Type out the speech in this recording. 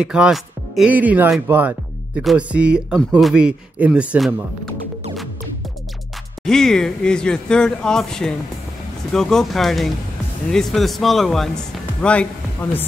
It cost 89 baht to go see a movie in the cinema. Here is your third option to go go-karting, and it is for the smaller ones, right on the